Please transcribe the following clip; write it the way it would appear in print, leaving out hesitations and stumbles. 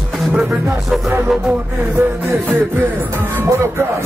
Πρέπει να είσαι τρελομονή, δεν έχει πει. Μόνο.